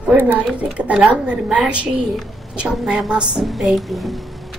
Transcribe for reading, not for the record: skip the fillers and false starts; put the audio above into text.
Buradan yüze kadar anlarım her şeyi. Hiç anlayamazsın baby.